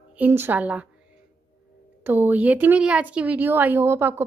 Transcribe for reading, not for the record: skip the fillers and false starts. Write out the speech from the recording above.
इंशाल्लाह। तो ये थी मेरी आज की video. I hope आपको।